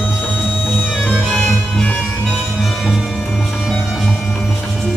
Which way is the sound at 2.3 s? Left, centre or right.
Centre.